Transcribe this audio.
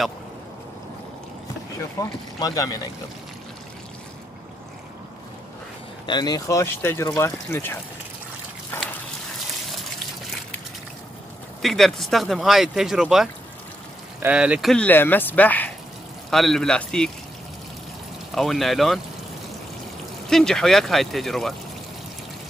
شوفوا ما قام ينقط. يعني خوش تجربة نجحت. تقدر تستخدم هاي التجربة لكل مسبح، هذا البلاستيك أو النايلون، تنجح وياك هاي التجربة.